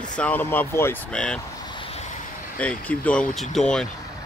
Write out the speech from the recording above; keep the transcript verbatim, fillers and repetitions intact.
The sound of my voice, man. Hey, keep doing what you're doing.